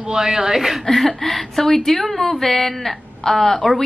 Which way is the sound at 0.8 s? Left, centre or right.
Centre.